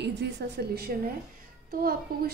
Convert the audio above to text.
Easy सा solution है। तो आपको कुछ।